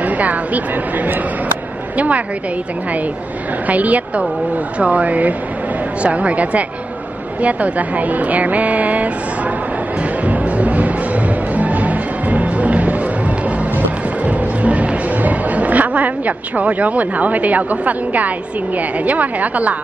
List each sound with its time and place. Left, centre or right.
0.0 s speech: right
3.6 s speech: right
10.2 s music: right
18.8 s speech: right